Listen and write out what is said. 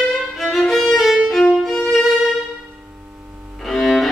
(no speech)